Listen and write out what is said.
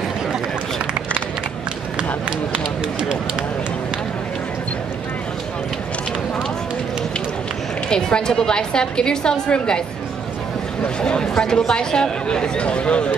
How can you tell who's what? Okay, front double bicep. Give yourselves room, guys. Front double bicep.